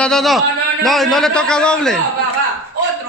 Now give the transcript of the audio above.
No, no le toca doble. Va, va. Otro.